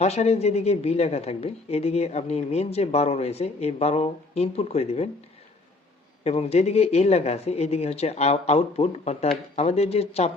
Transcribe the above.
ফাঁসারের যেদিকে বি লেখা থাকবে এদিকে আপনি মেন যে 12 রয়েছে এই 12 ইনপুট করে দিবেন, এবং যেদিকে এল লেখা আছে এদিকে হচ্ছে আউটপুট, অর্থাৎ আমাদের যে চাপা।